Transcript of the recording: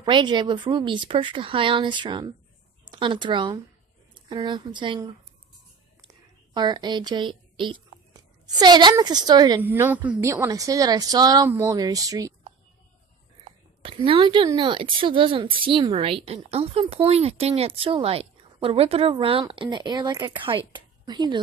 Rajah with rubies perched high on his throne. On a throne. I don't know if I'm saying Raj8. Say, that makes a story that no one can beat when I say that I saw it on Mulberry Street. But now I don't know, it still doesn't seem right. An elephant pulling a thing that's so light would whip it around in the air like a kite. But he